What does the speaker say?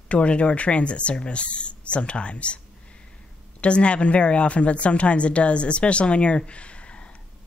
Door-to-door transit service sometimes. It doesn't happen very often, but sometimes it does, especially when you're